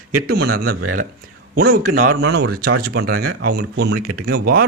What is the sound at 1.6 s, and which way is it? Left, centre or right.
Speech, right.